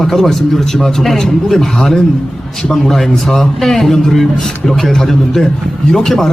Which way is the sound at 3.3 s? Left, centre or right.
Centre.